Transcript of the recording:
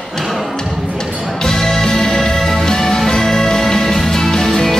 (no speech)